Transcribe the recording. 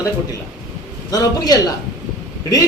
ಮನೆ ಕೊಟ್ಟಿಲ್ಲ. ನಾನೊಬ್ಬನಿಗೆ ಅಲ್ಲ, ಇಡೀ.